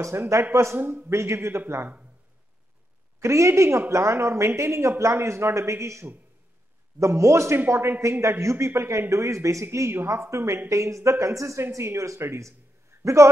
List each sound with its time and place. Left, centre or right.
0.0 s a man's voice: right
0.7 s a man's voice: right
1.1 s a man's voice: right
3.2 s a man's voice: right